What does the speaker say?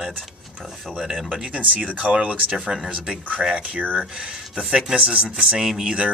Probably fill that in, but you can see the color looks different and there's a big crack here. The thickness isn't the same either.